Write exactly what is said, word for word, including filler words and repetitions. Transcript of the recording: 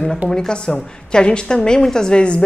Na comunicação, que a gente também muitas vezes.